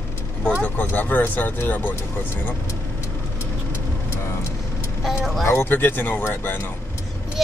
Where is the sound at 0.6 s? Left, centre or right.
Left.